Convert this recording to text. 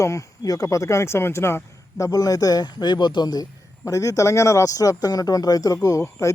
ఈ యొక్క పథకానికి సంబంధించిన డబ్బులను అయితే వేయబోతోంది. మరి ఇది తెలంగాణ రాష్ట్ర వ్యాప్తంగా ఉన్నటువంటి రైతులకు.